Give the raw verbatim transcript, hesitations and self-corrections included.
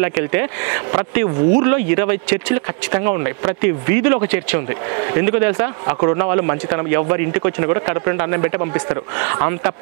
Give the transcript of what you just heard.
వెళ్తే ప్రతి ఊర్లో ఇరవై చర్చిలు ఖచ్చితంగా ఉన్నాయి. ప్రతి వీధిలో ఒక చర్చి ఉంది. ఎందుకో తెలుసా? అక్కడ ఉన్న వాళ్ళు మంచితనం, ఎవరి ఇంటికి వచ్చినా కూడా కడుపు నిండా అన్నం పెట్టి పంపిస్తారు. అంత.